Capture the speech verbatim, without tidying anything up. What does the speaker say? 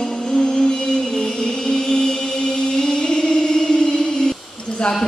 المؤمنين. جزاك.